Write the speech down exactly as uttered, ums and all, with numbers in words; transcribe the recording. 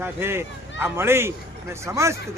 સાથે આ મળી અને સમસ્ત.